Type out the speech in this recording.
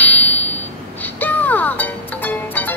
Stop.